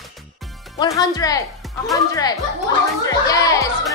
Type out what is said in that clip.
100, 100, 100, yes.